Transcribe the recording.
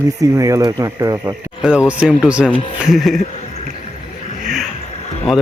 Missing হয়ে গেল, এরকম একটা ব্যাপার। এই দেখো, same to same আমাদের।